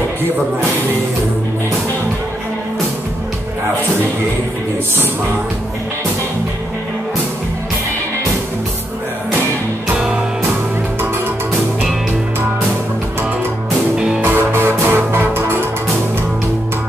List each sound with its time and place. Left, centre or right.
9.9 s music: centre
13.9 s music: centre
14.2 s music: right